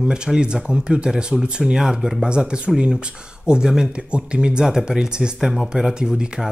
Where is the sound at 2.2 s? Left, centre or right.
Centre.